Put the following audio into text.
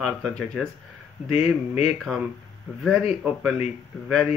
Or the judges, they may come very openly, very.